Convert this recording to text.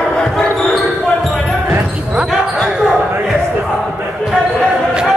He brought the tire.